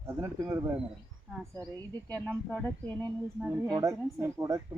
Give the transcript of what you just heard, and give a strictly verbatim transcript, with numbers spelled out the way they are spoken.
ಹದಿನೆಂಟು ತಿಂಗಳ ಬೆಳೆ ಮೇಡಮ್. ಹಾಂ ಸರ್, ಇದಕ್ಕೆ ನಮ್ಮ ಪ್ರಾಡಕ್ಟ್ ಏನೇನು ಯೂಸ್ ಮಾಡಿ ನಿಮ್ಮ ಪ್ರಾಡಕ್ಟ್ ನಿಮ್ಮ ಪ್ರಾಡಕ್ಟ್.